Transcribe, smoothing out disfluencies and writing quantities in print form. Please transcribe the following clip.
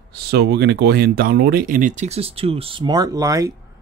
So we're going to go ahead and download it, and it takes us to Smart Light.